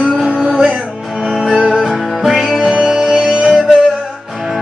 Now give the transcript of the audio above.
In the river.